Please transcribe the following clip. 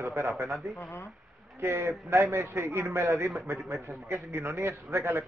Εδώ πέρα απέναντι και να είμαι δηλαδή με τις αστικές συγκοινωνίες 10 λεπτά.